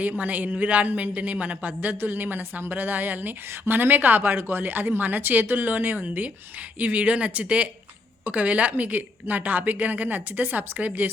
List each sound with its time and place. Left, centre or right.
0.0 s speech: right